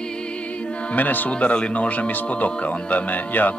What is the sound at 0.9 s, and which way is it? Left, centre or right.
Speech, left.